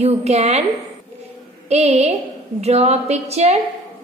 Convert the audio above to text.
You can A. Draw a picture.